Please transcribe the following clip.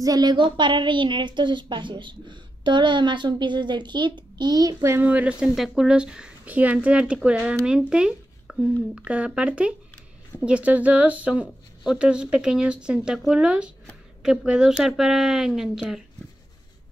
De Lego para rellenar estos espacios. Todo lo demás son piezas del kit y pueden mover los tentáculos gigantes articuladamente con cada parte. Y estos dos son otros pequeños tentáculos que puedo usar para enganchar.